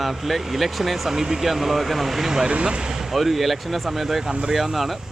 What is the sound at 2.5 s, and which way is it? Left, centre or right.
Speech, right.